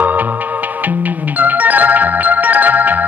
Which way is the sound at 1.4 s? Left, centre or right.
Right.